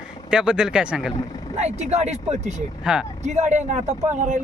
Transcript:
त्याबद्दल काय सांगाल मग? नाही, ती गाडीच पळती शेट. ती गाडी आहे ना आता पळणार आहे.